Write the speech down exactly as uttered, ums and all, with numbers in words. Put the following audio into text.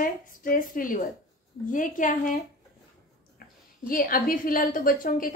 Stress reliever, ये क्या है? ये अभी फिलहाल तो बच्चों के।